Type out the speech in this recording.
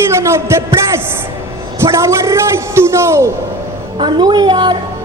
Freedom of the press, for our right to know. And we are.